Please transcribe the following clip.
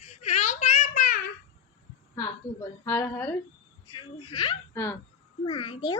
हाय दादा. हा, तू बोल. हर हर. हा. महादेव.